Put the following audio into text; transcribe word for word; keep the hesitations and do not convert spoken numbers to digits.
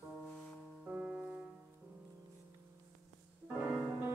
(no speech)